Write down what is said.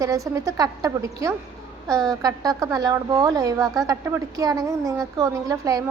ചില സമയത്ത് കട്ട പിടിക്കും. കട്ടൊക്കെ നല്ലപോലെ ഒഴിവാക്കുക. കട്ട പിടിക്കുകയാണെങ്കിൽ നിങ്ങൾക്ക് ഒന്നെങ്കിലും ഫ്ലെയിം